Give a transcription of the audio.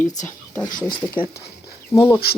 Так, щось таке. Молочне.